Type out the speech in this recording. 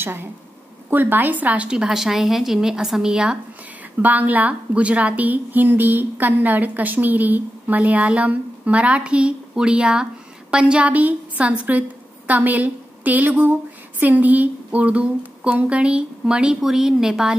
है। कुल 22 राष्ट्रीय भाषाएं हैं जिनमें असमिया, बांग्ला, गुजराती, हिंदी, कन्नड़, कश्मीरी, मलयालम, मराठी, उड़िया, पंजाबी, संस्कृत, तमिल, तेलुगु, सिंधी, उर्दू, कोंकणी, मणिपुरी, नेपाली।